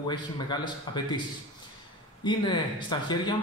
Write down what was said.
Έχει μεγάλες απαιτήσεις. Είναι στα χέρια.